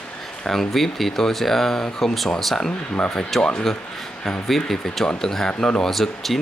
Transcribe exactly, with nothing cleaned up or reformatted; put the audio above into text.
Hàng vi ai pi thì tôi sẽ không xỏ sẵn mà phải chọn cơ. Hàng vi ai pi thì phải chọn từng hạt nó đỏ rực chín.